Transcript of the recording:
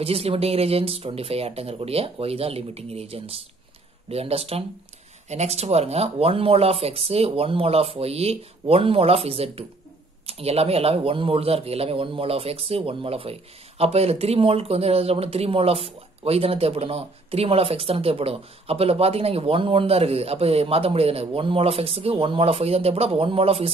Which is limiting reagents? 25 ஆட்டங்க இருக்கக்கூடிய Y தான் limiting reagents. Do understand? Next பாருங்க, 1 mole of X, 1 mole of Y, 1 mole of Z2. எல்லாமே 1 mole தான் இருக்குது. எல்லாமே 1 mole of X, 1 mole of Y. அப்போ இதில் 3 மோலுக்கு வந்து என்ன 3 mole of Y தானே தேவைப்படணும், 3 mole of X தானே தேவைப்படும். அப்போ இதில் பார்த்தீங்கன்னா இங்கே 1 1 தான் இருக்குது. அப்போ மாற்ற முடியாது. 1 mole of எக்ஸுக்கு 1 mole of Y தான் தேவைப்படும். அப்போ 1 mole of.